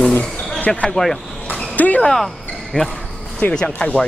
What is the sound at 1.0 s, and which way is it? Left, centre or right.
Speech, centre.